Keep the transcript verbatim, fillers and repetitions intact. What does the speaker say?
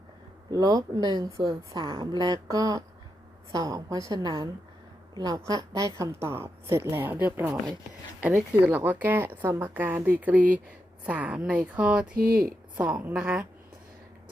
ลบหนึ่งส่วนสามและก็ สอง เพราะฉะนั้น เราก็ได้คำตอบเสร็จแล้วเรียบร้อย อันนี้คือเราก็แก้สมการดีกรีสามในข้อที่สองนะคะ